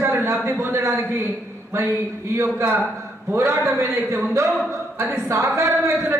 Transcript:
లబ్ధి పొందడానికి మరి ఈ యొక్క పోరాటం ఏదైతే ఉందో అది సాకారమవుతున్న.